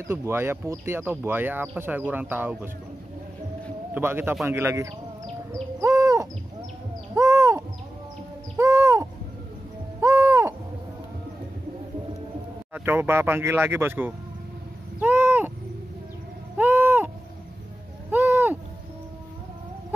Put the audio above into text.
Itu buaya putih atau buaya apa saya kurang tahu bosku. Coba kita panggil lagi. Coba panggil lagi bosku.